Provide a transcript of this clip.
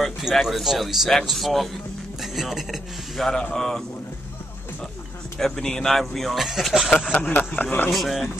Peanut butter jelly sandwiches, back and forth. Baby. You know, you got a ebony and ivory on. You know what I'm saying?